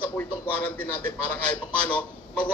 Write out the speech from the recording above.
Po itong quarantine natin para kahit paano.